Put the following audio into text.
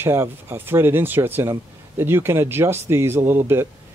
Have threaded inserts in them that you can adjust these a little bit.